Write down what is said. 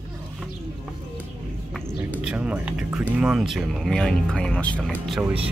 めっちゃうまい。で、栗まんじゅうもお土産に買いました。めっちゃ美味しい。